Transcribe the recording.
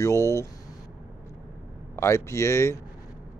IPA.